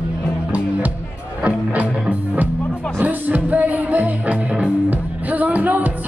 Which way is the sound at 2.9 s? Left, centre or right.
Right.